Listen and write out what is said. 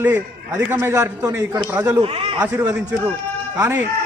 అధిక మెజారిటీతోని ఇక్కడ ప్రజలు ఆశీర్వదించారు. కానీ